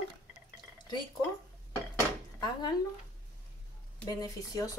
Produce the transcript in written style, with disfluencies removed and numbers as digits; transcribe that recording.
Rico, háganlo, beneficioso.